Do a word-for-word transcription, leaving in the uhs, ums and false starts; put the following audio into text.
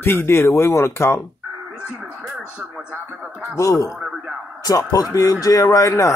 P. Diddy, what you wanna call him? This team is very certain what's happened. Bull. Trump supposed to be in jail right now.